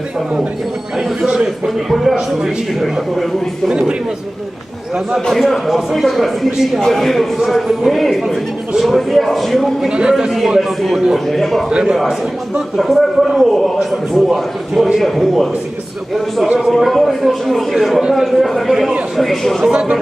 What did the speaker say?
Остановки. А не устраивать манипуляцию и игры, которые вы устроили. Понятно, вот вы как раз видите, вы человек, чьи руки крови на сегодня, я повторяю, который обворовывал этот город многие годы, который должен нести криминальную ответственность.